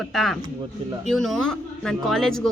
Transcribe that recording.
ಗೊತ್ತಾ? ಗೊತ್ತಿಲ್ಲ. ಇವನು ನಾನು ಕಾಲೇಜ್ಗೆ.